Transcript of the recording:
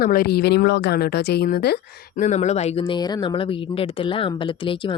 നമ്മളൊരു ഈവനിങ് വ്ളോഗാണ് കേട്ടോ ചെയ്യുന്നത്. ഇന്ന് നമ്മൾ വൈകുന്നേരം നമ്മളെ വീടിന്റെ അടുത്തുള്ള അമ്പലത്തിലേക്ക്.